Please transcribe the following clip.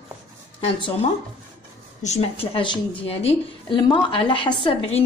هانتوما جمعت العجين ديالي، الماء على حسب عين.